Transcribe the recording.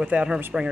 With that, Herm Sprenger.